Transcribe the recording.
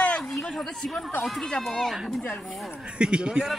이걸 저다 집어넣다 어떻게 잡어? 누군지 알고.